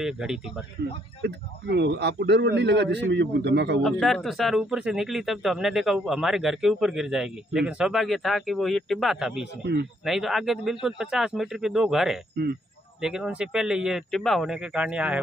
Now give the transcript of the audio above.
एक घड़ी थी बस। आपको डर वर नहीं लगा जिसमें ये धमाका हुआ? अब डर तो सर ऊपर से निकली तब तो हमने देखा हमारे घर के ऊपर गिर जाएगी, लेकिन सौभाग्य था कि वो ये टिब्बा था बीच में, नहीं तो आगे तो बिल्कुल 50 मीटर के दो घर है, लेकिन उनसे पहले ये टिब्बा होने के कारण यहाँ है।